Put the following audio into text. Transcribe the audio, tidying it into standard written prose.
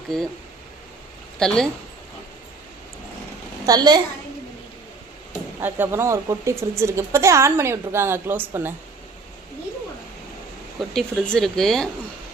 தள்ளு தள்ளு. அதுக்கப்புறம் ஒரு குட்டி ஃப்ரிட்ஜ் இருக்குது. இப்போதே ஆன் பண்ணி விட்ருக்காங்க, க்ளோஸ் பண்ண. குட்டி ஃப்ரிட்ஜ் இருக்குது.